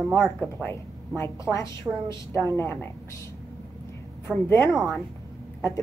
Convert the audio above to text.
Remarkably my classroom's dynamics. From then on, at the